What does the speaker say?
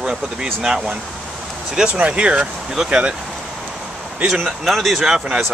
We're gonna put the bees in that one. See this one right here, you look at it, these are none of these are Aphinized